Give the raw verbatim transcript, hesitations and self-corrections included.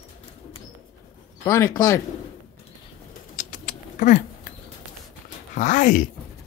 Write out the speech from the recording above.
Bonnie, Clyde. Come here. Hi.